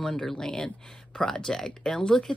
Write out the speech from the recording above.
Wonderland project. And look at